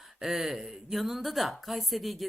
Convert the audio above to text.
Yanında da Kayseri'yi.